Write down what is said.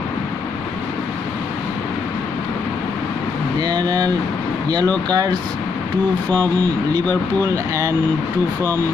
There are yellow cards, 2 from Liverpool and 2 from